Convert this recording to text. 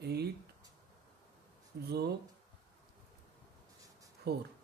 8 যোগ 4।